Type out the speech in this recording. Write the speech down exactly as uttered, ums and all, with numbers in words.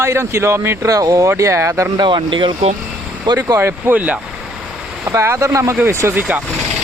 ആയിരം കിലോമീറ്റർ ഓടിയ ഏതറിന്റെ വണ്ടികൾക്കും ഒരു കുഴപ്പമില്ല. അപ്പോൾ ഏതർ നമുക്ക് വിശ്വസിക്കാം.